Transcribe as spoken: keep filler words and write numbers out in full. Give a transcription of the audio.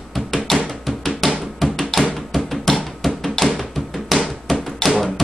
One.